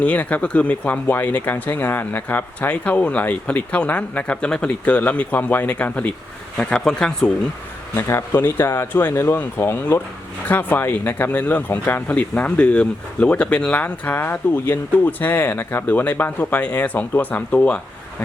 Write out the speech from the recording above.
นี้นะครับก็คือมีความไวในการใช้งานนะครับ ใช้เท่าไหร่ผลิตเท่านั้นนะครับ จะไม่ผลิตเกินและมีความไวในการผลิตนะครับค่อนข้างสูงนะครับ ตัวนี้จะช่วยในเรื่องของลดค่าไฟนะครับในเรื่องของการผลิตน้ำดื่ม หรือว่าจะเป็นร้านค้าตู้เย็นตู้แช่นะครับหรือว่าในบ้านทั่วไปแอร์2ตัว 3 ตัว